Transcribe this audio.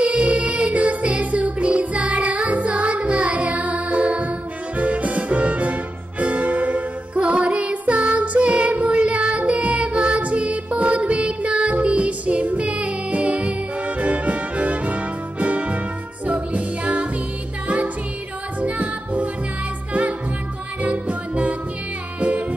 नुस्तें सुकणीं झाडां जनवरां. खरें सांगचें म्हणल्यार देवाची पदवीक ना ती शिमे. सगली आमी ताची रचना पूण आयज काल कोण कोणाक कोन्ना.